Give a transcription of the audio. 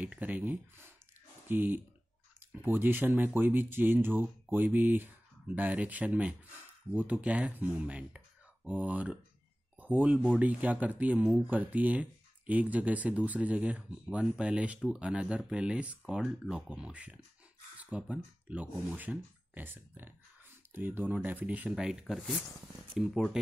करेंगे कि पोजीशन में कोई भी चेंज हो, कोई भी डायरेक्शन में, वो तो क्या है, मूवमेंट। और होल बॉडी क्या करती है, मूव करती है एक जगह से दूसरी जगह, one place to another place called locomotion. इसको अपन लोकोमोशन कह सकते हैं। तो ये दोनों डेफिनेशन राइट करके इम्पोर्टेंट।